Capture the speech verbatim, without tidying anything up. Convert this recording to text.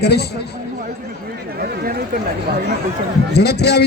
કરીશ. ઝડપથી આવી.